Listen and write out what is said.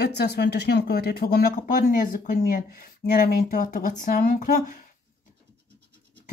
500 forintos nyomkövetőt fogom lekaparni, nézzük, hogy milyen nyereményt tartogat számunkra.